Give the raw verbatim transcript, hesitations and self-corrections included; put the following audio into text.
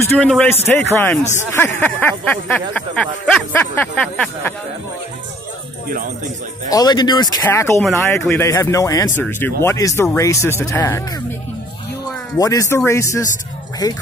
Doing the racist hate crimes? You know, and things like that. All they can do is cackle maniacally. They have no answers, dude. What is the racist attack? What is the racist hate